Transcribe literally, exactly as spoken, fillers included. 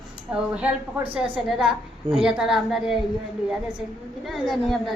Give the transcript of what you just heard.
Help করছে ছেলেরা, আইয়া তারা আমরা ইয়ে লইয়া গেছে কিনা জানি আমরা।